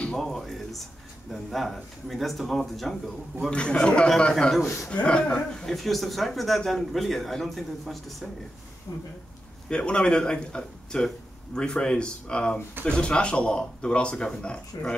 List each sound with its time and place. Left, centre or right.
0.2 s a man's voice: centre
3.4 s a man's voice: centre
5.7 s a man's voice: centre
9.7 s speech: left